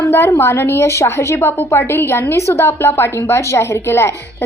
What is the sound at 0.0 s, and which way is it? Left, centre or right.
A woman's voice, left.